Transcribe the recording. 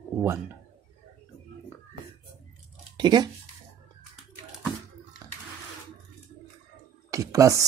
1। ठीक है, क्लास।